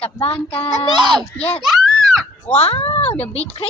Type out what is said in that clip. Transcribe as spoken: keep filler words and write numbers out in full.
กลับบ้านกัน Yes. Wow, the big.